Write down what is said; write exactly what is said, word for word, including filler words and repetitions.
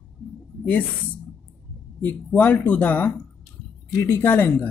Is equal to the critical angle.